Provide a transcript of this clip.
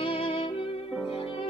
(no speech)